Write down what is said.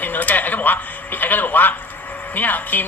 แล้วแกไอ้ก็บอกว่าไอ้ก็เลยบอกว่า เนี่ยทีม